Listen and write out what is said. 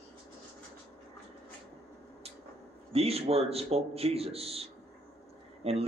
These words spoke Jesus, and